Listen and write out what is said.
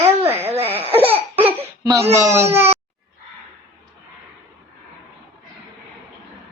Mamma.